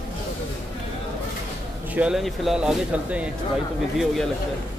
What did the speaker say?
चलें जी फ़िलहाल आगे चलते हैं, भाई तो बिज़ी हो गया लगता है।